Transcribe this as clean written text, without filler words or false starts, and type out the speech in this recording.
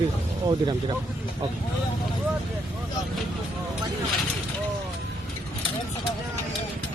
ও, দিলাম, দিলাম। ওকে।